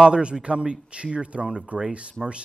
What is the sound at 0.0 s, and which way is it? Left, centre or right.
Speech, right.